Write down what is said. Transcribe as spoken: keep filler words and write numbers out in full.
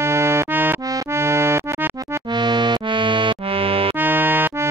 (no speech)